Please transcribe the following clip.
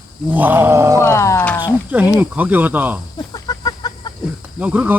우와. 진짜 형님 가격하다. 난 그렇게.